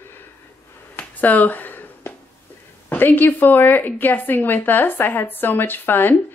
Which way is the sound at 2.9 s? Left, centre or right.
Left.